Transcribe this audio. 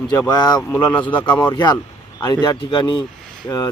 तुमच्या बाया मुलांनासुद्धा कामावर घ्याल आणि त्या ठिकाणी.